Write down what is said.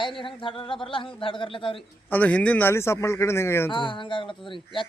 ನೀರು ಹಂಗೆ ದಡ ಬರಲ್ಲ, ಹಂಗೆ ದಡಗರ್ಲತ್ತಾವ್ರಿ. ಅಂದ್ರೆ ಹಿಂದಿನ ನಾಲಿ ಸಾಫ್ ಮಾಡ್ಲ ಕಡೆ ಹೆಂಗಾಗ್ಯದಂತ? ಹಾಂ, ಹಂಗಾಗ್ಲತ್ತದ್ರಿ.